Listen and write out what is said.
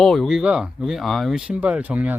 여기 신발 정리하는.